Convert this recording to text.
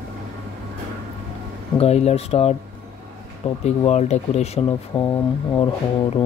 Guys, let's start topic wall decoration of home or room.